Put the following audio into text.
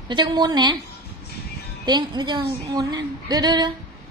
Đưa cho con Mun nè. Tiên, đưa cho con Mun nè. Đưa đưa đưa.